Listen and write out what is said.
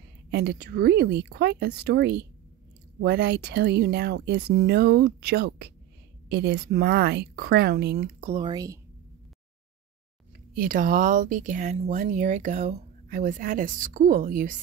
And it's really quite a story. What I tell you now is no joke. It is my crowning glory. It all began 1 year ago. I was at a school, you see.